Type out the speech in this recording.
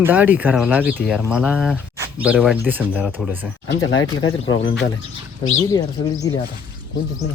दाढी करावं लागते यार मला, बरं वाईट दिसन जरा थोडंसं. आमच्या लाईटला काहीतरी प्रॉब्लेम झालाय, पण गेली यार, सगळीच गेली आता, कोणतीच नाही.